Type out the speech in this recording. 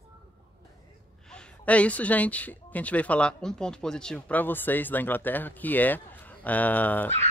É isso, gente. A gente veio falar um ponto positivo para vocês da Inglaterra, que é